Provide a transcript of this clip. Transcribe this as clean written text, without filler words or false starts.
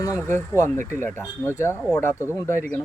നമുക്ക് വന്നിട്ടില്ല കേട്ടോ. എന്ന് വെച്ചാൽ ഓടാത്തത് കൊണ്ടായിരിക്കണം.